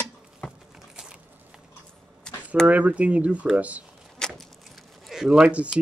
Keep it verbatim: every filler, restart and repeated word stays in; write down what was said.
For everything you do for us. We like to see.